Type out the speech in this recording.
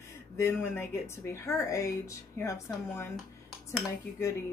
Then when they get to be her age, you have someone to make you goodies.